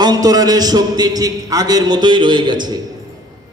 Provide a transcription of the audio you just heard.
অন্তরালের শক্তি ঠিক আগের মতোই রয়ে গেছে।